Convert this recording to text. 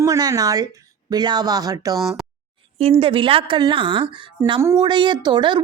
திருமண நாள் விழாவாகட்டும், இந்த விழாக்கள்லாம் நம்முடைய தொடர்பு.